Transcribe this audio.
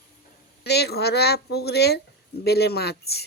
ঘরোয়া পুকুরের বেলে মাছ।